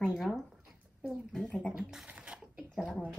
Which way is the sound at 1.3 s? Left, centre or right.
Centre.